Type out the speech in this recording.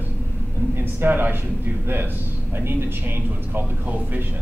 And instead, I should do this. I need to change what's called the coefficient.